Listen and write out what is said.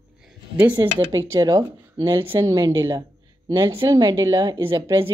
This is the picture of Nelson Mandela. Nelson Mandela is a president.